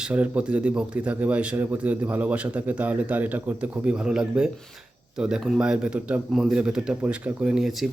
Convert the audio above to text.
ঈশ্বরের প্রতি যদি ভক্তি থাকে বা ঈশ্বরের প্রতি যদি ভালোবাসা থাকে তাহলে তার এটা করতে খুবই ভালো লাগবে। তো দেখুন মায়ের ভেতরটা, মন্দিরের ভেতরটা পরিষ্কার করে নিয়েছি।